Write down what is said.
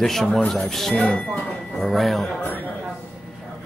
Ones I've seen around.